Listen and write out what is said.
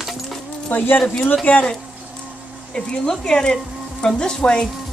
But yet if you look at it from this way,